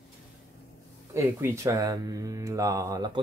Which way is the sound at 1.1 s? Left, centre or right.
Centre.